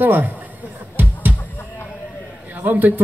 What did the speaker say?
Já vám teď.